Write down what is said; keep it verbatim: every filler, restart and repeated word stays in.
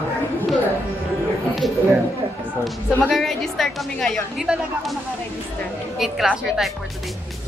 So mag-register kami ngayon. Hindi talaga ako naka-register. Gate crasher type for today.